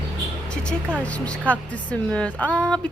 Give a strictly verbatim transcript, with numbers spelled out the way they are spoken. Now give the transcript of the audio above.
Çiçek açmış kaktüsümüz. Aa, bir